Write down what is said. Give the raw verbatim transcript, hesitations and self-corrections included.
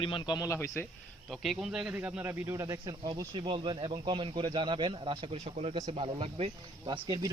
পরিমাণ কমলা হয়েছে। তো কে কোন জায়গা থেকে আপনারা ভিডিওটা দেখছেন অবশ্যই বলবেন এবং কমেন্ট করে জানাবেন। আর আশা করি সকলের কাছে ভালো লাগবে। তো আজকের ভিডিও।